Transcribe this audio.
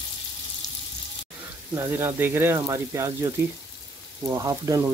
नाज़रीन आप देख रहे हैं हमारी प्याज जो थी वो हाफ डन हो।